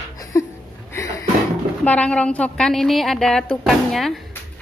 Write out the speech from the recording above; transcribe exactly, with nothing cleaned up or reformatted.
Barang rongsokan ini ada tukangnya.